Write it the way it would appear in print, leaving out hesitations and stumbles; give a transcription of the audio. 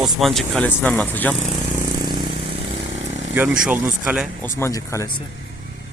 Osmancık Kalesi'ni anlatacağım. Görmüş olduğunuz kale Osmancık Kalesi.